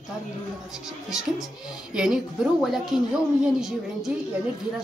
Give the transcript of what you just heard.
الدار الأولى فاش كنت، يعني كبروا، ولكن يوميا يجيو عندي يعني ال village.